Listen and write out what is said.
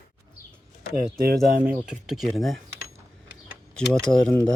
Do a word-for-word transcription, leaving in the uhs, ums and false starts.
Evet, devir daimi oturttuk yerine. Civatalarını da.